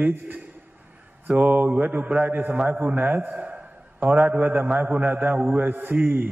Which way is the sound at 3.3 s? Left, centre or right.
Right.